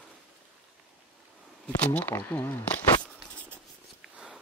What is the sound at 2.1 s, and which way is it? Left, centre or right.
Speech, left.